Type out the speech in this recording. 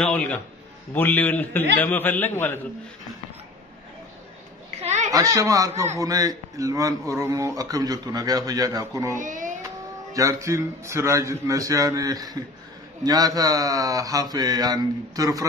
ኦልጋ ቡሌውን ለመፈለግ ማለት ነው። Ashama harka fuunee ilmaan Oromoo, akkam jirtu? Nagaa fayyaadha. Kunoo jaartiin Siraaj Nasiyaan nyaata hafe yaan.